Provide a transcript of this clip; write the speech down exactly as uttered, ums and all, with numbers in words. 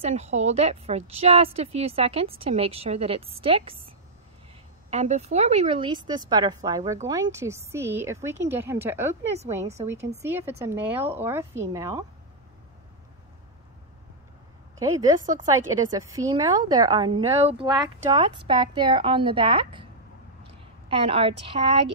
And hold it for just a few seconds to make sure that it sticks. And before we release this butterfly, we're going to see if we can get him to open his wings so we can see if it's a male or a female. Okay, this looks like it is a female. There are no black dots back there on the back. And our tag